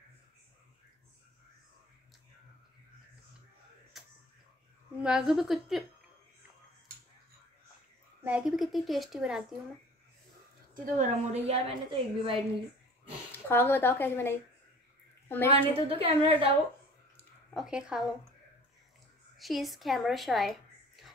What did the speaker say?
Maggi भी कितनी tasty बनाती हूँ मैं। इतनी तो गर्म हो रही है यार, मैंने तो एक भी बाइट नहीं ली। खाओगे बताओ कैसे बनाई? खाने तो कैमरा हटाओ। ओके खा लो। She is camera shy.